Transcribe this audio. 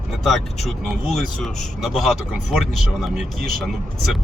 Не так чутно вулицю, набагато комфортніше, вона м'якіша. Ну, це.